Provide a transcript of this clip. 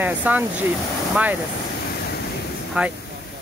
3時前です。はい。